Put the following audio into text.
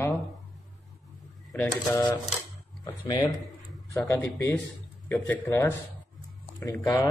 Kemudian kita smear, usahakan tipis di objek glass, melingkar.